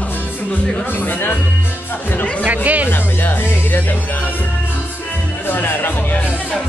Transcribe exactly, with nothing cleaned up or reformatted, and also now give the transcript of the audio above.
Aquel. Una pelada, se quería.